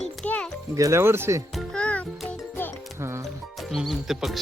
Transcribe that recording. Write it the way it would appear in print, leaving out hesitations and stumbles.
गेल्या वर्षी. हा, ते पक्षी.